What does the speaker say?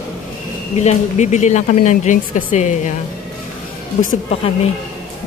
Bibili lang kami ng drinks kasi busog pa kami.